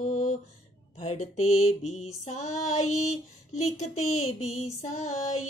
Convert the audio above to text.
पढ़ते भी साई, लिखते भी साई।